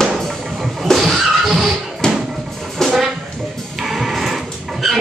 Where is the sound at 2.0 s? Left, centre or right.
Centre.